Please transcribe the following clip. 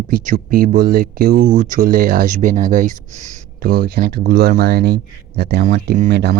চুপি বললে কেউ চলে আসবে না গাইস। তো এখানে একটা গ্লুয়ার মারা নেই, যাতে আমার টিমমেট আমার।